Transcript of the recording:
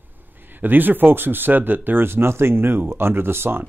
These are folks who said that there is nothing new under the sun.